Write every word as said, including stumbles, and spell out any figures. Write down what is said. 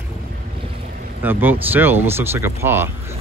That boat sail almost looks like a paw.